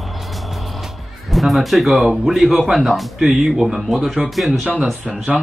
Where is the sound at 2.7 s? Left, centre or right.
Centre.